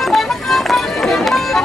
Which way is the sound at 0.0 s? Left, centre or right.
Centre.